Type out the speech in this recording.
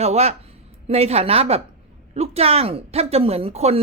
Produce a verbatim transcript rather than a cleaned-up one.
ว่า ในฐานะแบบลูกจ้างแทบจะเหมือนคน